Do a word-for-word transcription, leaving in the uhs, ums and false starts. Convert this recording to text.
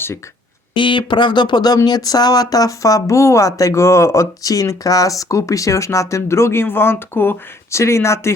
I prawdopodobnie cała ta fabuła tego odcinka skupi się już na tym drugim wątku, czyli na tych